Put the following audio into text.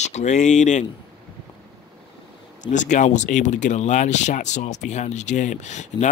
Straight in. This guy was able to get a lot of shots off behind his jab. And